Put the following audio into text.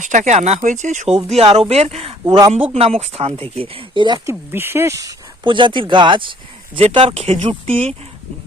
গাছটাকে আনা হয়েছে সৌদি আরবের উরাম্বুক নামক স্থান থেকে। এর একটি বিশেষ প্রজাতির গাছ, যেটার খেজুরটি